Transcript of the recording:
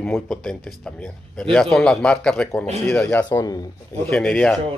Muy potentes también. Pero ya son las marcas reconocidas, ya son ingeniería.